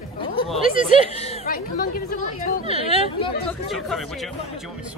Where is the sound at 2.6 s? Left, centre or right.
Centre.